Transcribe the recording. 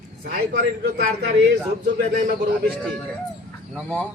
যাই করে একটু তাড়াতাড়ি, ঝুপ ঝুপে নাইমা পড়বো বৃষ্টি। নম।